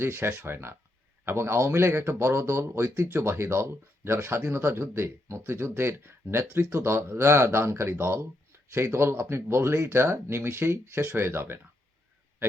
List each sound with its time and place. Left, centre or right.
0.0 s speech: right